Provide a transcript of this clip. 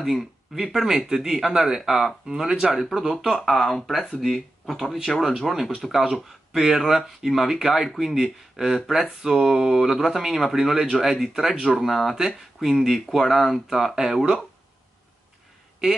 Vi permette di andare a noleggiare il prodotto a un prezzo di 14 euro al giorno, in questo caso per il Mavic Air, quindi prezzo, la durata minima per il noleggio è di 3 giornate, quindi 40 euro, e